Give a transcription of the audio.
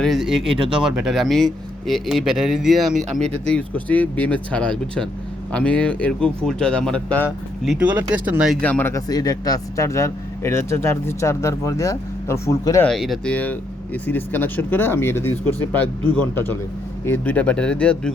এটা তো আমার ব্যাটারি, আমি এই ব্যাটারি দিয়ে আমি আমি এটাতে ইউজ করছি বিএমএস ছাড়া, বুঝছেন? আমি এরকম ফুল চার্জ, আমার একটা লিটুগুলো টেস্টার নাই যে আমার কাছে এটা একটা আছে চার্জার, এটা হচ্ছে চার্জ দেওয়ার পর দেওয়া তারপর ফুল করে এটাতে সিরিজ কানেকশন করে আমি এটাতে ইউজ করছি প্রায় 2 ঘন্টা চলে এই দুইটা ব্যাটারি দিয়ে 2।